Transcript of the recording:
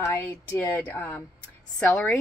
I did celery.